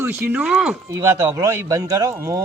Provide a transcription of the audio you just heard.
ડોશીનું. ઈ વાત હોભળો, ઈ બંધ કરો. હું.